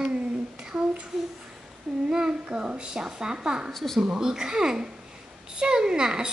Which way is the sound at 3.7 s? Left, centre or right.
Centre.